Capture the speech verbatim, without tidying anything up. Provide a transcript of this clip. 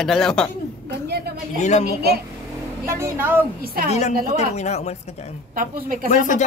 Dalawa. Ganyan naman yan. Tigilan mo ko. Talinaw. Isa, Tigilan mo ko, dalawa. Terwina. Umalis ka dyan. Tapos may kasama Umalis ka dyan.